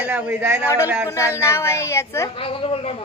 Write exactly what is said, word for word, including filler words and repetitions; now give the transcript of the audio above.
Model Kunal नाव आहे याचं.